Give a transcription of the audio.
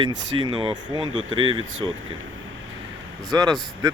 Пенсійного фонду 3%. Зараз.